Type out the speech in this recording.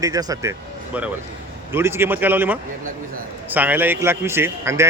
असतात ते, बरोबर. जोडीची किंमत काय लावली मग? 1,20,000. सांगायला 1,20,000 आहे आणि.